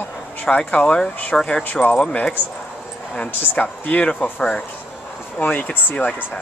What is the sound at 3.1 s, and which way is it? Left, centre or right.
Speech, left.